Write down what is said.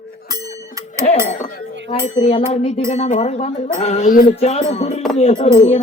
ಆಯ್ತ್ರಿ, ಎಲ್ಲಾರು ನಿದ್ದಿಗಣ್ಣ ಹೊರಗೆ ಬಂದ್ರಿಲ್ಲ. ಇನ್ನು ಚಾನು ಕುಡ್ರಿ ಎಲ್ಲರೂ.